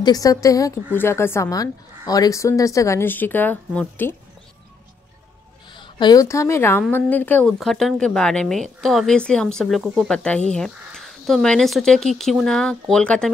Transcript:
देख सकते हैं कि पूजा का सामान और एक सुंदर सा गणेश जी का मूर्ति। अयोध्या में राम मंदिर के उद्घाटन के बारे में तो ऑब्वियसली हम सब लोगों को पता ही है, तो मैंने सोचा कि क्यों ना कोलकाता।